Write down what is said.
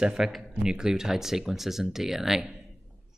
Specific nucleotide sequences in DNA.